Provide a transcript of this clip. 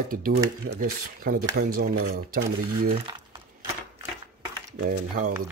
To do it, I guess, kind of depends on the time of the year and how the